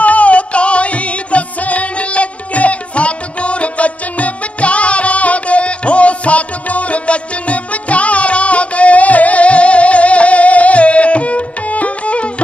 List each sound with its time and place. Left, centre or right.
0.0 s music: left